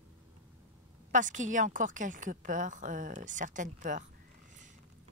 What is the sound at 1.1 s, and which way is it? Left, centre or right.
Speech, right.